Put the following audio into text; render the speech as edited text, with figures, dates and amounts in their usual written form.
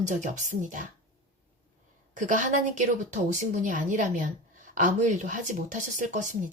적이 없습니다. 그가 하나님께로부터 오신 분이 아니라면 아무 일도 하지 못하셨을 것입니다.